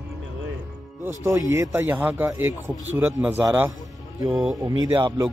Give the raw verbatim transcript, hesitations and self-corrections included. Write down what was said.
दोस्तों ये था यहाँ का एक खूबसूरत नज़ारा जो उम्मीद है आप लोग।